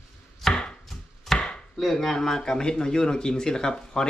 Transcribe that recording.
เลิกงานมากลับมาเฮ็ดหนออยู่หนอกินสิละครับพอ